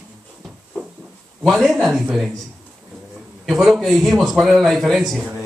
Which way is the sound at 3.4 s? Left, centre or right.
Centre.